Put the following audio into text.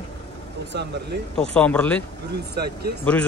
91lik 91lik 108. 100.